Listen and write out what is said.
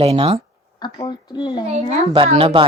అపోస్తలులైన బర్నబా.